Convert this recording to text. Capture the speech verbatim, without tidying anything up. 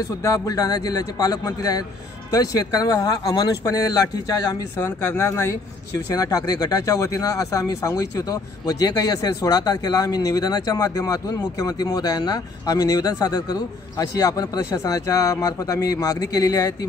सुद्धा बुलढाणा जिल्ह्याचे पालकमंत्री आहेत, तर शेतकऱ्यांवर हा अमानुषपणे लाठीचार्ज आम्ही सहन करणार नाही शिवसेना ठाकरे गटाच्या वतीनं, असं आम्ही सांगू इच्छितो. व जे काही असेल सोळा तारखेला आम्ही निवेदनाच्या माध्यमातून मुख्यमंत्री महोदयांना आम्ही निवेदन सादर करू, अशी आपण प्रशासनाच्या मार्फत आम्ही मागणी केलेली आहे. ती.